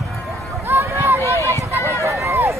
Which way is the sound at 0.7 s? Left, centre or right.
Right.